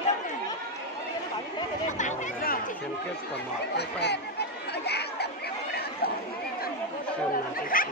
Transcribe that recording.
Rồi là khuyến khích của mọi cái quen. Xem là cái.